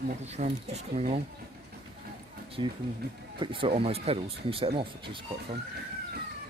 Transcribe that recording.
Model tram just coming along. So you can put your foot on those pedals and you set them off, which is quite fun.